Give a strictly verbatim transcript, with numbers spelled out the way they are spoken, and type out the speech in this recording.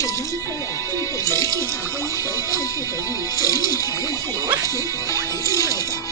压缩了进口油气化工和钙复合物全面产量数量，减少浮动掉。